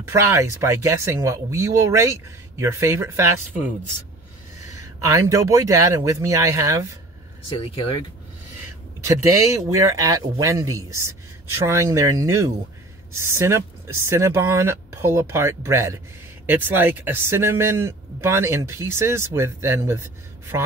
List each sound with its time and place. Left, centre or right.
0.1 s speech: centre
7.4 s speech: left
8.6 s speech: centre